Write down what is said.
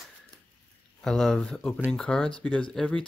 I love opening cards because every